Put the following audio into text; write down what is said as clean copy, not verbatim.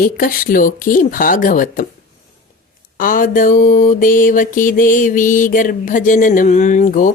ಏಕಶ್ಲೋಕಿ Bhagavatam. ಆದೌ Devaki Devi ಗರ್ಭಜನನಂ.